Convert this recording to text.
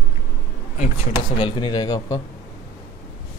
एक छोटा सा बालकनी रहेगा आपका।